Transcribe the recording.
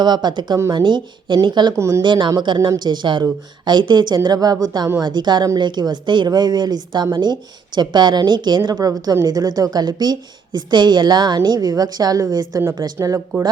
పథకం అని ఎన్నికలకు ముందే నామకరణం చేశారు. అయితే చంద్రబాబు తాము అధికారంలోకి వస్తే 20,000 ఇస్తామని చెప్పారని, కేంద్ర ప్రభుత్వం నిధులతో కలిపి ఇస్తే ఎలా అని విపక్షాలు వేస్తున్న ప్రశ్నలకు కూడా.